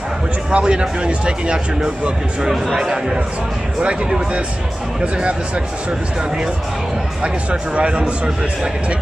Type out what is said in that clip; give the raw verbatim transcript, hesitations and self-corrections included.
What you probably end up doing is taking out your notebook and starting to write down your notes. What I can do with this, because I have this extra surface down here, I can start to write on the surface and I can take